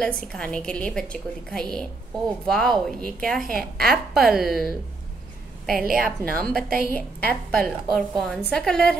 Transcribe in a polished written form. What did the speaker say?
सिखाने के लिए बच्चे को दिखाइए। ओ वाओ, ये क्या है? एप्पल। पहले आप नाम बताइए, एप्पल। और कौन सा कलर?